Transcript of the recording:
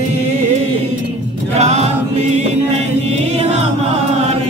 जाती नहीं हमारी।